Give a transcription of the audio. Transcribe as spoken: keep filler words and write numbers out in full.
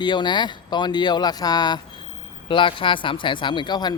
เดียวนะ ตอนเดียวราคา ราคา สามแสนสามหมื่นเก้าพัน